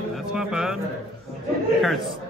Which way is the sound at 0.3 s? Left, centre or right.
Centre.